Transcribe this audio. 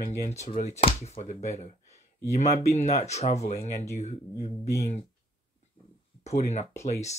In to really take you for the better. You might be not traveling and you being put in a place.